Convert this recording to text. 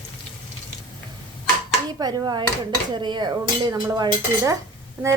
ഈ പരുവായിട്ടുണ്ട് ചെറിയ ഉള്ളി നമ്മൾ വഴറ്റിയത്. അന്നേരം.